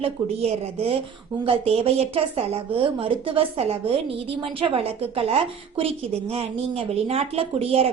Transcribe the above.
குடியேறது உங்கள் தேவையற்ற செலவு, மருத்துவ செலவு, நீதிமன்ற வழக்குகளை குறிக்குதுங்க. நீங்க வெளிநாட்டுல குடியேற.